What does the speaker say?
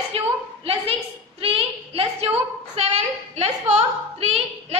Less 2, less 6, 3, less 2, 7, less 4, 3, less.